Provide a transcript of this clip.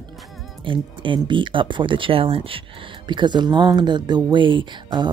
And be up for the challenge, because along the way,